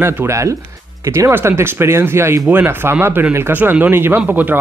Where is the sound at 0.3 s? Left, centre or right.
Right.